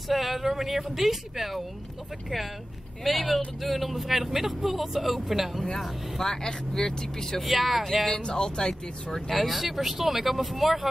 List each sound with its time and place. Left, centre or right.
0.1 s speech: centre
3.0 s speech: centre
6.2 s speech: left
7.4 s speech: centre
7.8 s speech: centre
8.2 s speech: left
9.3 s speech: centre